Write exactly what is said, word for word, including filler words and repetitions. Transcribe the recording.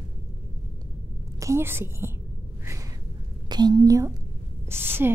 Can you see? Can you see?